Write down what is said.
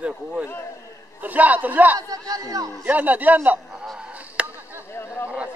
ترجع ترجع ديالنا ديالنا.